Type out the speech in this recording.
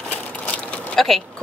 Okay, cool.